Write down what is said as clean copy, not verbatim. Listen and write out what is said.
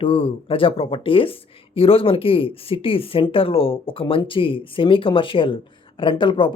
To Raza Properties. ఈరోజు మనకి city సెంటర్లో ఒక మంచి semi commercial rental property.